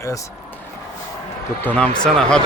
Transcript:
S. Тобто нам все нагадує.